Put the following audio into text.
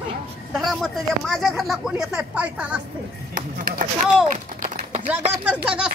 धरा मत द्या. माझ्या घरला कोण येत नाही, पायतान असते. हो, जगा तर जगा.